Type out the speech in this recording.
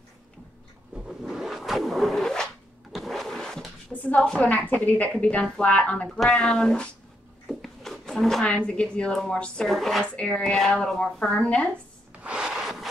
This is also an activity that could be done flat on the ground. Sometimes it gives you a little more surface area, a little more firmness.